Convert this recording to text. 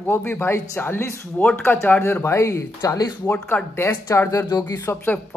वो भी भाई 40 वोट का चार्जर भाई, 40 वोट का डैश चार्जर जो कि सबसे।